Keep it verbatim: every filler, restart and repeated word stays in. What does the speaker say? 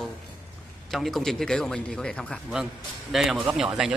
Trong những công trình thiết kế của mình thì có thể tham khảo. Vâng, đây là một góc nhỏ dành cho.